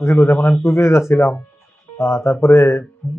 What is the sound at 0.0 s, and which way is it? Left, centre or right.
Speech, left.